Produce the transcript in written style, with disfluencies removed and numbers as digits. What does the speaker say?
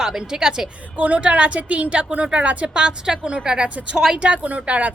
পাবেন, ঠিক আছে? কোনোটার আছে তিনটা, কোনোটার আছে পাঁচটা, কোনোটার আছে ছয়টা, কোনোটার আছে।